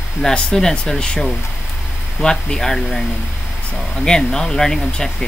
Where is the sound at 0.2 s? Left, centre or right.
Centre.